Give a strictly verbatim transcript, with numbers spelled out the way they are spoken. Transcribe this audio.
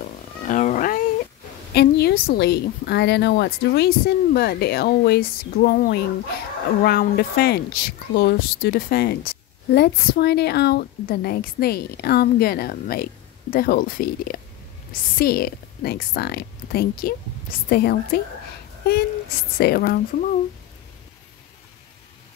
All right. And usually, I don't know what's the reason, but they always growing around the fence, close to the fence. Let's find it out the next day. I'm gonna make the whole video. See you next time. Thank you. Stay healthy and stay around for more.